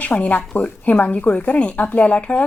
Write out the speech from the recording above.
आकाशवाणी नागपूर. हेमांगी कुलकर्णी आपल्याला ठळक.